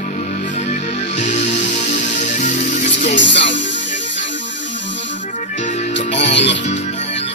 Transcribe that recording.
This goes out to all the.